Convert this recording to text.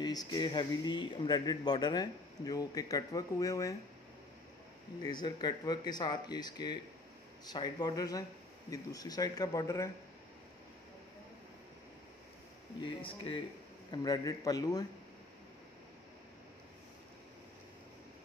इसके heavily embroidered border हैं जो कि कटवर्क हुए हुए हैं, लेज़र कटवर्क के साथ। ये इसके साइड बॉर्डर्स हैं, ये दूसरी साइड का बॉर्डर है। ये इसके एम्ब्रॉयडर्ड पल्लू हैं।